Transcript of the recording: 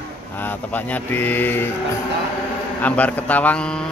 Nah, tepatnya di Ambarketawang,